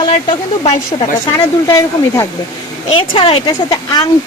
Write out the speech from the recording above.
কালারটাও কিন্তু 2200 টাকা। কানের দুলটা এরকমই থাকবে। এছাড়া এটার সাথে আংটি।